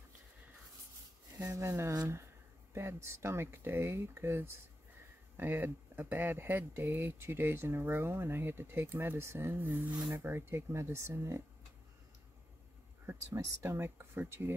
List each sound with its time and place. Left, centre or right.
1.4 s speech: right
13.0 s speech: right